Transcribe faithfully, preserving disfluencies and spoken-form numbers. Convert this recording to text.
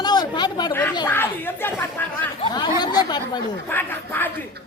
ஒரு பாட்டு பாடு. ஒரு பாடு, எம்ஜிஆர் பாட்டு பாடுறான். எம்ஜிஆர் பாட்டு பாடு. பாட்டா பாட்டு.